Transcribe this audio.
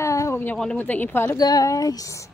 Huwag niyo kalimutan i-follow, guys.